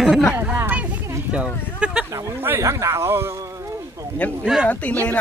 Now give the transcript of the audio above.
Nhắn tin lên.